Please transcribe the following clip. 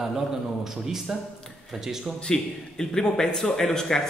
L'organo solista, Francesco? Sì, il primo pezzo è lo scherzo.